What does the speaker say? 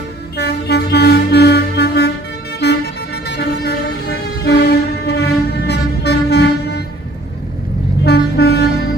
(no speech)